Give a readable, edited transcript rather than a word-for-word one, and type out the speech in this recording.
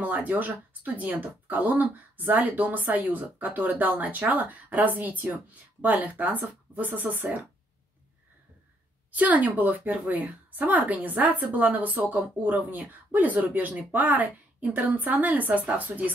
Молодежи, студентов в колонном зале Дома Союзов, который дал начало развитию бальных танцев в СССР. Все на нем было впервые. Сама организация была на высоком уровне, были зарубежные пары, интернациональный состав судейского.